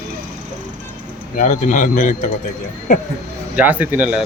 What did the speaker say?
ಯಾರು ತಿನ್ನೋದ್ ಮೇಲೆ ತಗೋತಾ ಇದೆಯಾ? ಜಾಸ್ತಿ ತಿನ್ನಲ್ಲ.